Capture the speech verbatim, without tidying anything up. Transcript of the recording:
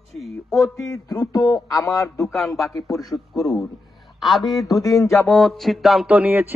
অতি দ্রুত আমার দোকান বাকি পরিশোধ করুন। আমি দুদিন যাবৎ সিদ্ধান্ত নিয়েছি।